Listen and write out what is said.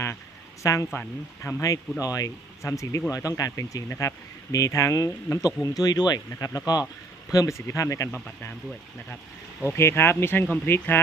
สร้างฝันทำให้คุณออยทำสิ่งที่คุณออยต้องการเป็นจริงนะครับ มีทั้งน้ำตกฮวงจุ้ยด้วยนะครับ แล้วก็เพิ่มประสิทธิภาพในการบำบัดน้ำด้วยนะครับ โอเคครับ mission complete ครับ